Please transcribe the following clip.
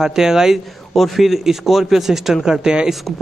खाते हैं गाइस और फिर स्कॉर्पियो से स्टंट करते हैं।